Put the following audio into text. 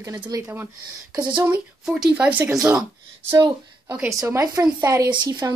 Gonna delete that one because it's only 45 seconds long. So, okay, so my friend Thaddeus, he found